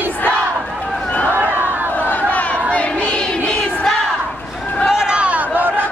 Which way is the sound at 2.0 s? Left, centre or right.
Left.